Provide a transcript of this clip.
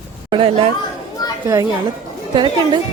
ഇവിടെ എല്ലാ നല്ല തിരക്കുണ്ട്.